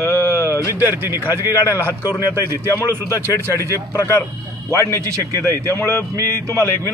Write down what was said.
विद्यार्थिनी खाजगी गाड्यांना हात करून येता येते, त्यामुळे सुद्धा छेडछाडीचे प्रकार वाढण्याची शक्यता आहे. त्यामुळं मी तुम्हाला एक